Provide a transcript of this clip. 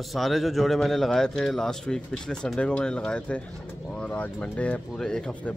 सारे जो जोड़े मैंने लगाए थे लास्ट वीक, पिछले संडे को मैंने लगाए थे और आज मंडे है, पूरे एक हफ्ते।